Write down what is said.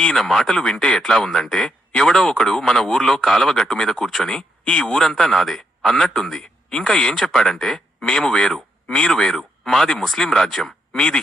ఈయన మాటలు వింటే ఎట్లా ఉందంటే, ఎవడో ఒకడు మన ఊర్లో కాలవ గట్టు మీద కూర్చొని ఈ ఊరంతా నాదే అన్నట్టుంది. ఇంకా ఏం చెప్పాడంటే, మేము వేరు, మీరు వేరు, మాది ముస్లిం రాజ్యం, మీది.